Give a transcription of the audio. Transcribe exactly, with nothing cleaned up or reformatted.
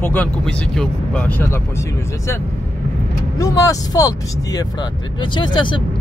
Pogan, cum îi zic eu, așa, la Consiliul Județean, numai asfalt știe, frate. Deci ăstea sunt.